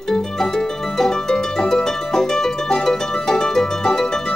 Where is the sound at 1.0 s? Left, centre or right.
Centre.